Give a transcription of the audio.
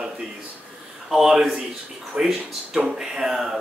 Of these equations don't have.